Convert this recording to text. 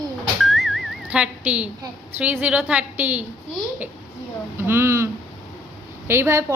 30, 30 30। এইভাবে।